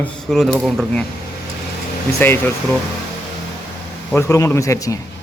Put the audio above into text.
Screw இந்த பக்கம் ஒன்று இருக்குங்க, மிஸ் ஆயிடுச்சு. ஒரு ஸ்க்ரூ மட்டும் மிஸ் ஆயிடுச்சுங்க.